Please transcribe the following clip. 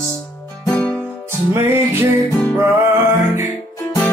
To make it right.